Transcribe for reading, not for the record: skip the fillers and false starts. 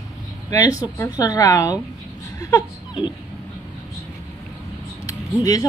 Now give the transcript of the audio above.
Guys, super sarap. Hindi sa